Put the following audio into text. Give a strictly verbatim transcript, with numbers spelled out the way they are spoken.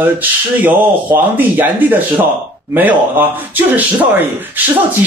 蚩尤、黄帝、炎帝的石头，没有啊，就是石头而已。石头几。